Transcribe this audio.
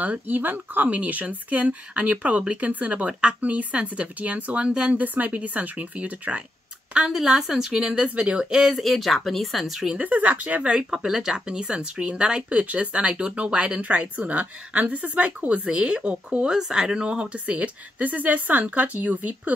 Even combination skin, and you're probably concerned about acne, sensitivity, and so on, then this might be the sunscreen for you to try. And the last sunscreen in this video is a Japanese sunscreen. This is actually a very popular Japanese sunscreen that I purchased, and I don't know why I didn't try it sooner. And this is by Kose or Kose, I don't know how to say it. This is their Suncut UV